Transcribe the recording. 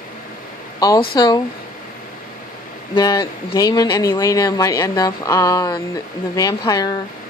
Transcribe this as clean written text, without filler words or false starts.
Also, that Damon and Elena might end up on the vampire